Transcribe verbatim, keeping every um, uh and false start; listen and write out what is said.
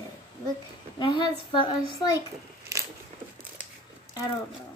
Look, it has fun. It's like, I don't know.